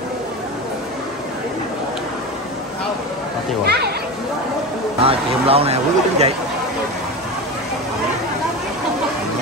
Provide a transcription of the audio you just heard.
Có tiêu rồi. À, chị Hồng Loan nè quý cô chú anh chị.